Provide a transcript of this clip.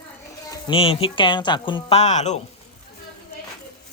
นี่พริกแกงจากคุณป้าลูก